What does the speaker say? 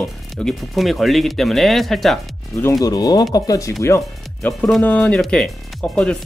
여기 부품이 걸리기 때문에 살짝 이 정도로 꺾여지고요. 옆으로는 이렇게 꺾어줄 수.